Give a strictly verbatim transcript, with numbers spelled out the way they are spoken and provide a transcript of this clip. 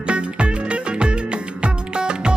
(no speech)